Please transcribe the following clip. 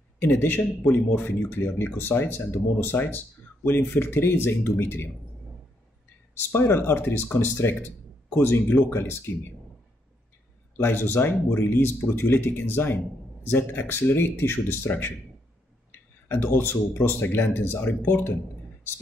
In addition, polymorphonuclear leukocytes and monocytes will infiltrate the endometrium. Spiral arteries constrict, causing local ischemia. Lysozyme will release proteolytic enzyme that accelerate tissue destruction. And also prostaglandins are important,